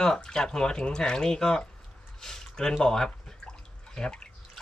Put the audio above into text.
ก็จากหัวถึงหางนี่ก็ เกินบ่อครับ ครับ